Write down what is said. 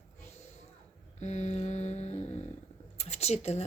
Вчителем.